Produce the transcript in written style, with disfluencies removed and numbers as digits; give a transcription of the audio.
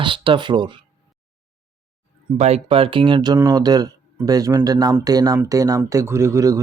5টা floor. Bike পার্কিংয়ের জন্য ওদের বেসমেন্টে নামতে নামতে নামতে ঘুরে ঘুরে।